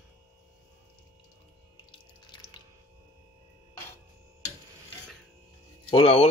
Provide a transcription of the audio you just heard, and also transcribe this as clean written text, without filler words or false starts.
Hola, hola.